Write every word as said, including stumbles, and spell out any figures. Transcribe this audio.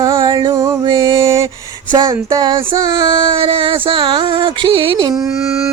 ಆಳುವೆ ಸಂತಸಾರ ಸಾಕ್ಷಿ ನಿನ್ನ.